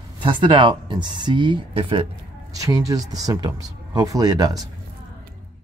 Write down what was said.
Test it out and see if it changes the symptoms. Hopefully it does.